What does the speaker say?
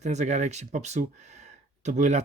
Ten zegarek się popsuł. To były lata.